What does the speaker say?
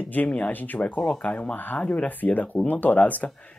De MA a gente vai colocar é uma radiografia da coluna torácica.